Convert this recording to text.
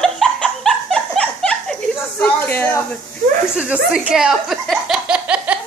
You see Calvin. You should just see Calvin.